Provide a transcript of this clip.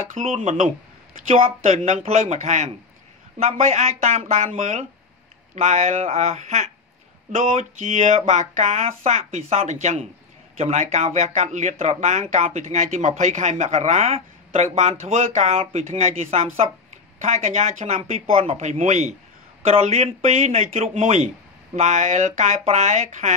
ខ្លួនមនុស្សភ្ជាប់ទៅនឹងផ្លូវម្ខាង ដើម្បីអាចតាមដានមើល ដែលហាក់ដូចជាបាការសាកពិសោធន៍អញ្ចឹង។ ចំណែកការវះកាត់លាតត្រដាងកាលពីថ្ងៃទី20ខែមករា ត្រូវបានធ្វើកាលពីថ្ងៃទី30ខែកញ្ញាឆ្នាំ2021។ ក្រលៀន2នៃជ្រូកមួយដែលកែប្រែខា